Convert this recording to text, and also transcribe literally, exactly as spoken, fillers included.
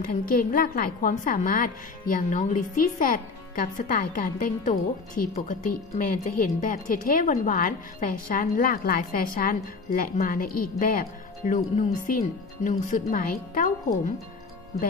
ทั้งเก่งหลากหลายความสามารถ อย่างน้องลิซซี่แซดกับสไตล์การแต่งตัวที่ปกติแมนจะเห็นแบบเท่ๆหวานๆแฟชั่นหลากหลายแฟชั่น และมาในอีกแบบลูกนุ่งสิ้น นุ่งสุดไหม เก้าผม